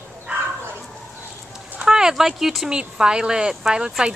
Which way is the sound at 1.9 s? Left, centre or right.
Centre.